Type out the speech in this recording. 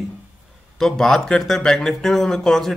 तो बात करते हैं बैंक निफ्टी में हमें कौन से।